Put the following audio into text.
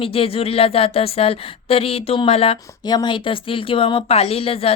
जेजुरीला जात असाल तरी तुम्हाला ह्या माहीत असतील किंवा मग पालीला जात.